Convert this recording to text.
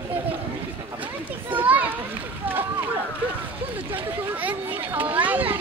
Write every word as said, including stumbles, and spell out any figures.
今度ちゃんとこう。